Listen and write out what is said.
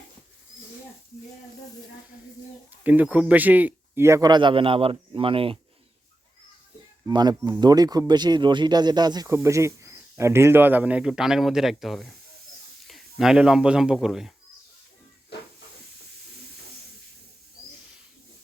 কিন্তু খুব বেশি ইয়া করা যাবে না আবার, মানে মানে দড়ি খুব বেশি, রশিটা যেটা আছে খুব বেশি ঢিল দেওয়া যাবে না, একটু টানের মধ্যে রাখতে হবে, নাহলে লম্পঝম্প করবে।